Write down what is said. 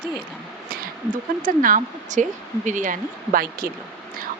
এলাম। দোকানটার নাম হচ্ছে বিরিয়ানি বাই কিলো।